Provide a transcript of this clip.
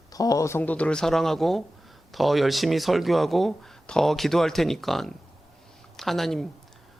더 성도들을 사랑하고 더 열심히 설교하고 더 기도할 테니까 하나님.